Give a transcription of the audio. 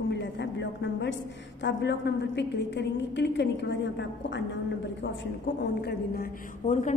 मिल जाता है block numbers. तो आप ब्लॉक नंबर पे क्लिक करेंगे। क्लिक करने के बाद यहाँ पर आपको अननोन नंबर के ऑप्शन को ऑन कर देना है। ऑन करने।